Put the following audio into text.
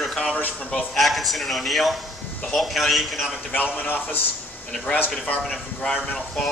Of Commerce from both Atkinson and O'Neill, the Holt County Economic Development Office, the Nebraska Department of Environmental Quality.